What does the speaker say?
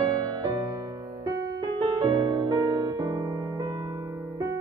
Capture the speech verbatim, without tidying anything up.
(no speech)